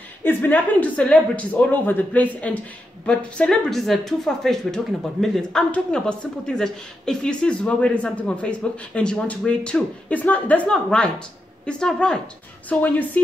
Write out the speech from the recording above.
It's been happening to celebrities all over the place, but celebrities are too far-fetched. We're talking about millions. I'm talking about simple things that if you see Zuva wearing something on Facebook and you want to wear it too, that's not right. It's not right. So when you see